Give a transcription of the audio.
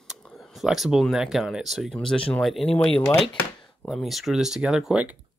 Flexible neck on it, so you can position the light any way you like. Let me screw this together quick.